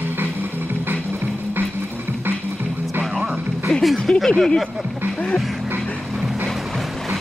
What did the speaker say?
It's my arm. Indeed.